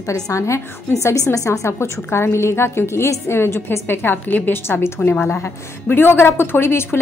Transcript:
परेशान हैं, उन सभी समस्याओं से आपको छुटकारा मिलेगा, क्योंकि ये जो फेस पैक है आपके लिए बेस्ट साबित होने वाला है। वीडियो अगर आपको थोड़ी भी यूजफुल।